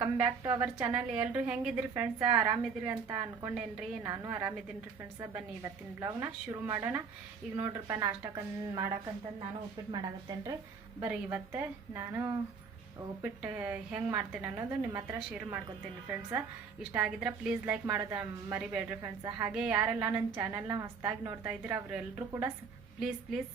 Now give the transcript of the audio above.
Come back to our channel. ಎಲ್ಲರೂ ಹೆಂಗಿದ್ರಿ friends? ಆರಾಮಿದ್ರಿ ಅಂತ ಅನ್ಕೊಂಡೇನ್ರಿ. ನಾನು ಆರಾಮಿದ್ದೀನಿ ರೀ ಫ್ರೆಂಡ್ಸ. ಬನ್ನಿ, ಇವತ್ತಿನ ಬ್ಲಾಗ್ನ ಶುರು ಮಾಡೋಣ. ಈಗ ನೋಡ್ರಪ್ಪ, ನಾಷ್ಟಕ್ಕಂದು ಮಾಡಕ್ಕಂತಂದು ನಾನು ಉಪ್ಪಿಟ್ಟು ಮಾಡಾಕತ್ತೇನೆ ರೀ. ಬರ್ರಿ, ಇವತ್ತು ನಾನು ಉಪ್ಪಿಟ್ಟು ಹೆಂಗೆ ಮಾಡ್ತೇನೆ ಅನ್ನೋದು ನಿಮ್ಮ ಹತ್ರ ಶೇರ್ ಮಾಡ್ಕೊತೀನಿ ಫ್ರೆಂಡ್ಸ. ಇಷ್ಟ ಆಗಿದ್ರೆ ಪ್ಲೀಸ್ ಲೈಕ್ ಮಾಡೋದು ಮರಿಬೇಡ್ರಿ ಫ್ರೆಂಡ್ಸ. ಹಾಗೆ ಯಾರೆಲ್ಲ ನನ್ನ ಚಾನಲ್ನ ಹೊಸದಾಗಿ ನೋಡ್ತಾ ಇದ್ದೀರ, ಅವರೆಲ್ಲರೂ ಕೂಡ ಪ್ಲೀಸ್ ಪ್ಲೀಸ್.